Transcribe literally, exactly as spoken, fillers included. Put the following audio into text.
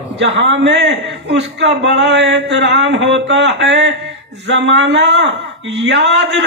जहां में उसका बड़ा एहतराम होता है। ज़माना याद।